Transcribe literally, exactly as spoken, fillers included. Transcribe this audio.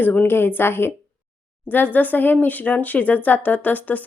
शिजवून घ्यायचं आहे. जसजसं हे मिश्रण शिजत जातं तसतसं.